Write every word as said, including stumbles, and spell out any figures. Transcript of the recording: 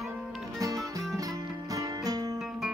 (no speech)